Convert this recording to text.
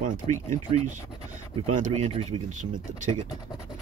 Find three entries. We find three entries, we can submit the ticket.